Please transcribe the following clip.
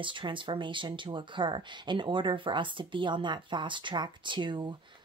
Transformation to occur, in order for us to be on that fast track to